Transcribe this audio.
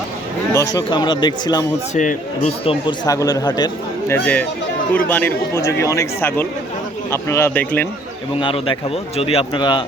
দর্শক, আমরা দেখছিলাম হচ্ছে রুস্তমপুর ছাগলের হাটের যে কুরবানির উপযোগী অনেক ছাগল আপনারা দেখলেন এবং আরও দেখাবো। যদি আপনারা